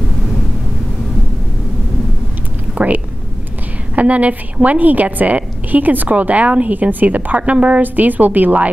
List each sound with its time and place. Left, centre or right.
2.7 s a sound: right
3.9 s a woman's voice: right
7.8 s a woman's voice: right